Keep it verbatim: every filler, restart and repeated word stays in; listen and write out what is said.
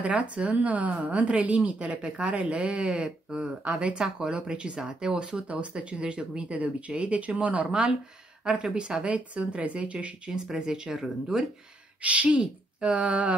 Încadrați în, între limitele pe care le aveți acolo precizate, o sută - o sută cincizeci de cuvinte de obicei, deci în mod normal ar trebui să aveți între zece și cincisprezece rânduri și uh,